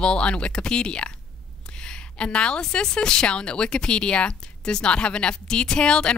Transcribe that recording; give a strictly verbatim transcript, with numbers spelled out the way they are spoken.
On Wikipedia. Analysis has shown that Wikipedia does not have enough detailed and